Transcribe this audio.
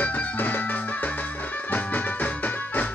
(no speech)